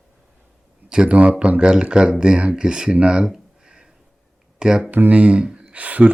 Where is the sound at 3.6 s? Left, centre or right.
Centre.